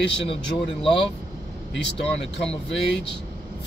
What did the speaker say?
Of Jordan Love, he's starting to come of age.